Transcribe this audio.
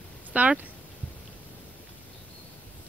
Start.